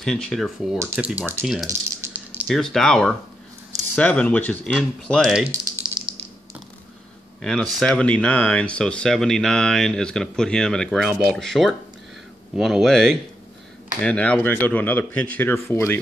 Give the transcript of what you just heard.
Pinch hitter for Tippy Martinez. Here's Dower, 7, which is in play, and a 79. So 79 is going to put him at a ground ball to short. One away. And now we're going to go to another pinch hitter for the